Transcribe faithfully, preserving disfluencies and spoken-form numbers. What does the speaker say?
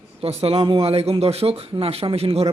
তো আসসালামু আলাইকুম দর্শক, নাসা মেশিন ঘরের।